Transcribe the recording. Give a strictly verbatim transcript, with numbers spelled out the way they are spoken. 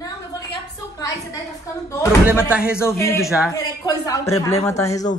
Não, eu vou ligar pro seu pai, você deve estar ficando doido. O problema tá resolvido querer, já. Querer coisar o O problema tá resolvido.